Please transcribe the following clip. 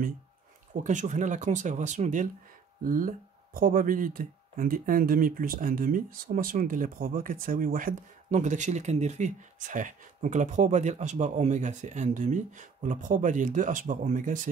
وكنشوف هنا la conservation ديال ال probabilité، عندي un demi plus un demi، sommation ديال les probas كتساوي واحد، donc داكشي اللي كندير فيه صحيح. Donc la proba ديال h barre oméga c'est un demi، و la proba ديال deux h barre oméga c'est.